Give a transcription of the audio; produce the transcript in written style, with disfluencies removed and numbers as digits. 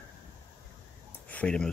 Freedom of